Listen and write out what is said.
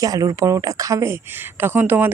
আলুর পরোটা খাবে? তখন তোমাদের।